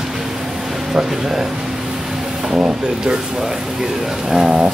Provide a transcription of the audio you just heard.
What the fuck is that? What? A bit of dirt fly. Get it out of there.